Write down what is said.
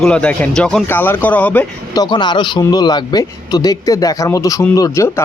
গুলো দেখেন, যখন কালার করা হবে তখন আরো সুন্দর লাগবে। তো দেখতে দেখার মতো সৌন্দর্য।